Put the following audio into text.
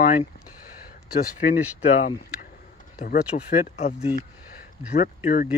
Just finished the retrofit of the drip irrigation.